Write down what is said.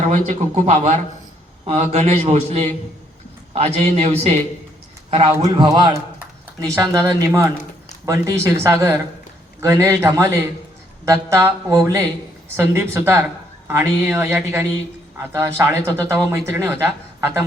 सर्वांचे खूप खूप आभार. गणेश भोसले, अजय नेवसे, राहुल भवाळ, निशांतदादा निमण, बंटी क्षीरसागर, गणेश ढमाले, दत्ता ववले, संदीप सुतार आणि या ठिकाणी आता शाळेत होतं तेव्हा मैत्रिणी होत्या, आता.